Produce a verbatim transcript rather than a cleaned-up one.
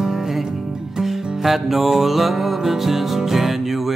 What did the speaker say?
Had no loving since January.